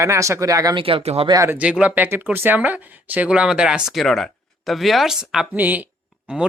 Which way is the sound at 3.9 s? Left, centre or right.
Centre.